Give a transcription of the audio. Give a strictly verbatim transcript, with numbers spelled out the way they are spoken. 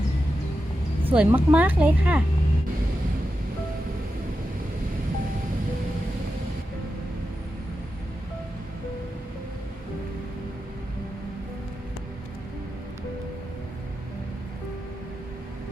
สวยมาก ๆ เลยค่ะ